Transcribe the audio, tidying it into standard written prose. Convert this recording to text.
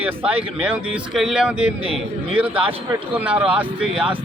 స్థాయికి మేము తీసుకెళ్ళాము దీన్ని, మీరు దాచిపెట్టుకున్నారు ఆస్తి.